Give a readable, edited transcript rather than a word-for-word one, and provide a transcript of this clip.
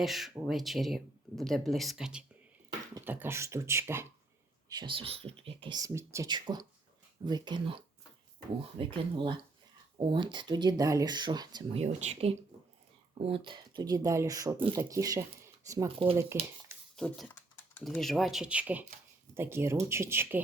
Теж увечері буде блискати. Отака штучка. Зараз ось тут якесь сміттячко викину. О, викинула. От, тоді далі що? Це мої очки. От, тоді далі що? Ну, такі ще смаколики. Тут дві жвачечки, такі ручечки.